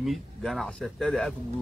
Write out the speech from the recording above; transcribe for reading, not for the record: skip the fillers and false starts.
Ganacsatada.